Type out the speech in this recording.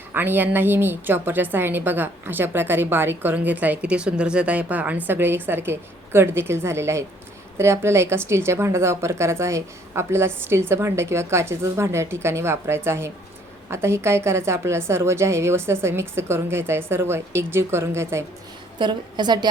आणि यांनाही मी चॉपरच्या सहाय्याने बघा अशा प्रकारे बारीक करून घेतला आहे. किती सुंदर दिसत आहे पहा आणि सगळे एकसारखे कट देखील झालेले आहेत. तर आपल्याला एका स्टीलच्या भांड्याचा वापर करायचा आहे. आपल्याला स्टीलचं भांडं किंवा काचेचंच भांडं या ठिकाणी वापरायचं आहे. आता हे काय करायचं, आपल्याला सर्व जे आहे व्यवस्थित असं मिक्स करून घ्यायचं आहे, सर्व एकजीव करून घ्यायचं आहे. तर यासाठी.